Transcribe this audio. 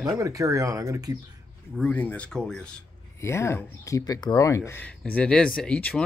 And I'm going to carry on. I'm going to keep rooting this coleus. Yeah, you know? Keep it growing. Yeah. As it is, each one